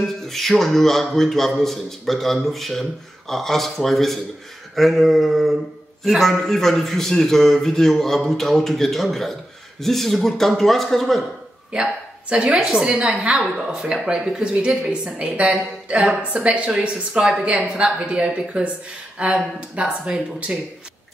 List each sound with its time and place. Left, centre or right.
0.3 s a man's voice: centre
11.7 s a woman's voice: centre